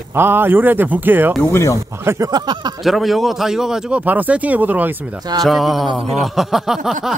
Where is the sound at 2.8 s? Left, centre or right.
Centre.